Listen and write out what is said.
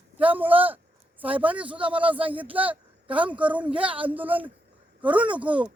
त्यामुळं साहेबांनी सुद्धा मला सांगितलं, काम करून घे, आंदोलन करू नको.